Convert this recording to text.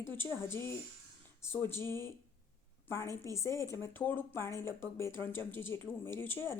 લીધું છે. હજી સોજી પાણી પીશે એટલે મેં થોડુંક પાણી, લગભગ 2-3 ચમચી જેટલું ઉમેર્યું છે. અને